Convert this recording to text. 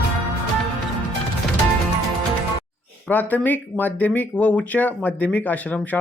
प्राथमिक, माध्यमिक व उच्च माध्यमिक आश्रमशाळा.